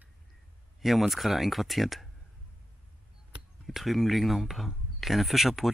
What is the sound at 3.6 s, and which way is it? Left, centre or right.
Speech, centre.